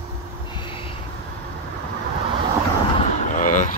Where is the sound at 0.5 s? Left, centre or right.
Centre.